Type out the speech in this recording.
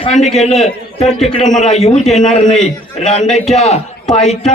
खांड गेलं तर तिकडं मला येऊ देणार नाही. रांडाच्या पायथा.